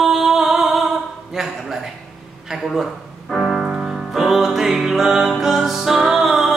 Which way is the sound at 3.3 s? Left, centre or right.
Centre.